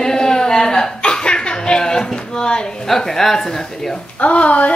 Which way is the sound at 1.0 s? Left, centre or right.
Left.